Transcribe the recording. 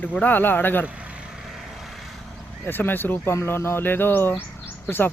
కూడా అలా అడగరు. SMS రూపంలోనో లేదో ఇప్పుడు.